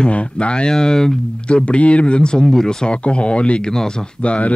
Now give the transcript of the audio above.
Nei, det blir en sånn morosak å ha liggende, altså. Det er.